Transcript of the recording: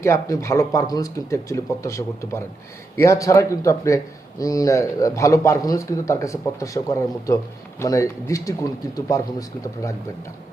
আপনি ভালো পারফরমেন্স কিন্তু অ্যাকচুয়ালি প্রত্যাশা করতে পারেন। ইহা ছাড়া কিন্তু আপনি ভালো পারফরমেন্স কিন্তু তার কাছে প্রত্যাশা করার মতো মানে দৃষ্টিকোণ কিন্তু পারফরমেন্স কিন্তু আপনি রাখবেন না।